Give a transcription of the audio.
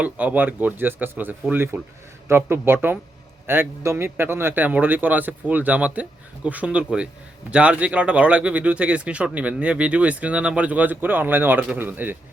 Over gorgeous কাজ করা আছে, fully full top to bottom একদমই প্যাটার্ন একটা এমব্রয়ডারি করা আছে ফুল জামাতে খুব সুন্দর করে। যার যে কালারটা ভালো লাগবে ভিডিও থেকে স্ক্রিনশট নেবেন, নিয়ে ভিডিও স্ক্রিনের নাম্বারে যোগাযোগ করে অনলাইনে অর্ডার করে ফেলবেন। এই যে।